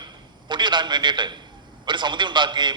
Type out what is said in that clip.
പൊടിയിടാൻ വേണ്ടിയിട്ട് ഒരു സമിതി ഉണ്ടാക്കുകയും.